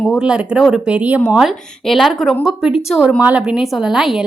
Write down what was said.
ஊரில் இருக்கிற ஒரு பெரிய மால், எல்லாருக்கும் ரொம்ப பிடிச்ச ஒரு மால் அப்படின்னே சொல்லலாம்.